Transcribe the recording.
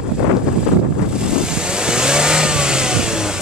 (no speech)